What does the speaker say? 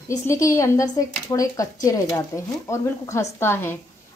इसलिए कि ये अंदर से थोड़े कच्चे रह जाते हैं और बिल्कुल खस्ता हैं।